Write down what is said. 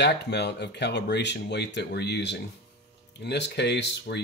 Exact amount of calibration weight that we're using. In this case, we're